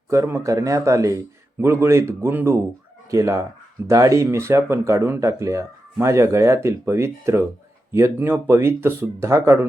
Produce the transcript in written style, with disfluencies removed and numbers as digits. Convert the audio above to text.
कर्म करण्यात आले. गुळगुळीत गुंडू केला. दाढी मिशा पण काढून टाकल्या. माझ्या गळ्यातील पवित्र यज्ञोपवीत सुद्धा काढून.